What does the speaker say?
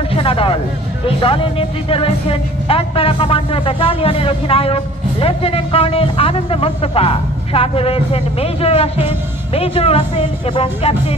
সেনা দল। এই দলের নেতৃত্বে রয়েছেন এক প্যারা কমান্ডো ব্যাটালিয়নের অধিনায়ক লেফটেন্যান্ট কর্নেল আনন্দ মোস্তফা, সাথে রয়েছেন মেজর রাশেদ, মেজর রাসেল এবং ক্যাপ্টেন।